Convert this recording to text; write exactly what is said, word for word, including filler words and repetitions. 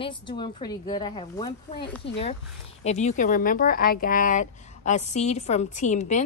It's doing pretty good. I have one plant here. If you can remember, I got a seed from Team Ben.